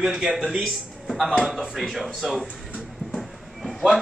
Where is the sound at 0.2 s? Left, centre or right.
Centre.